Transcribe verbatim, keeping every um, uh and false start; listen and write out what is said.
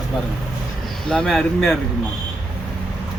பாருங்க, எல்லாமே அருமையாக இருக்குமா.